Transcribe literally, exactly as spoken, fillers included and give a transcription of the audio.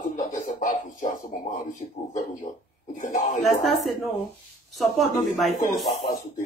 Tout le monde se battre aussi en ce moment en Russie pour ouvert aujourd'hui. La star said no. Support no be by force.